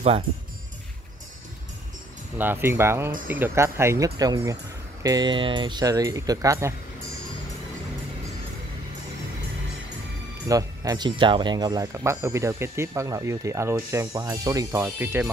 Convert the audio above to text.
Vàng là phiên bản XDCAT hay nhất trong cái series XDCAT nha. Rồi, em xin chào và hẹn gặp lại các bác ở video kế tiếp. Bác nào yêu thì alo cho em qua hai số điện thoại phía trên.